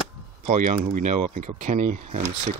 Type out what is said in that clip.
Paul Young, who we know up in Kilkenny, and Sacred.